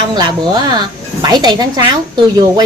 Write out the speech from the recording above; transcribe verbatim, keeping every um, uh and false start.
Là bữa bảy tây tháng sáu tôi vừa quay.